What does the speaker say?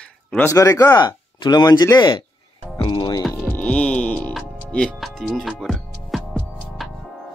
Brush गरेको ठुलो मान्छेले। ए तिन पर।